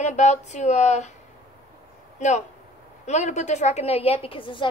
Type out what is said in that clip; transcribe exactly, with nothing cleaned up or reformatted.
I'm about to, uh, no, I'm not gonna put this rock in there yet because this is